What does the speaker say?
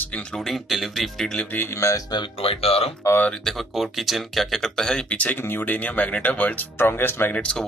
Including delivery, free delivery मैं इसमें अभी प्रोवाइड करा रहा हूँ। और देखो कोर की चेन क्या क्या करता है, ये पीछे एक नियोडिमियम मैग्नेट है, world strongest magnets को।